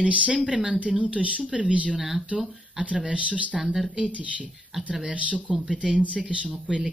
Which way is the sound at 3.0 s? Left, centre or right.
Right.